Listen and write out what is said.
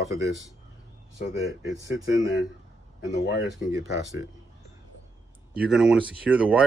Off of this so that it sits in there and the wires can get past it. You're going to want to secure the wire.